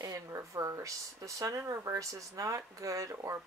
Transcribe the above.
in reverse. The Sun in reverse is not good or